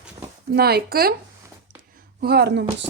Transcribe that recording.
Nike в гарному.